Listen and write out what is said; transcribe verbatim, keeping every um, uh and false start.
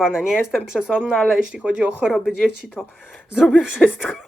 Nie jestem przesądna, ale jeśli chodzi o choroby dzieci, to zrobię wszystko.